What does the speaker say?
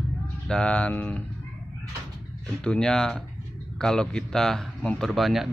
Dan tentunya kalau kita memperbanyak